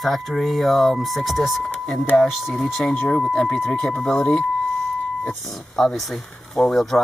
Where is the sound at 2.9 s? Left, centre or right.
Centre.